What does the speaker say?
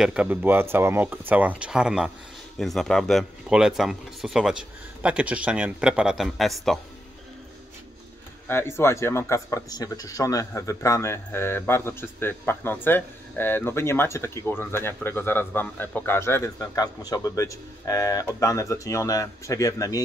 By była cała czarna, więc naprawdę polecam stosować takie czyszczenie preparatem Esto. I słuchajcie, ja mam kask praktycznie wyczyszczony, wyprany, bardzo czysty, pachnący. No wy nie macie takiego urządzenia, którego zaraz Wam pokażę, więc ten kask musiałby być oddany w zacienione, przewiewne miejsce.